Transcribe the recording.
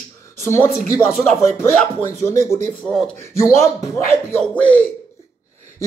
Small thing give am so that for a prayer point, your name go dey front. You wan bribe your way.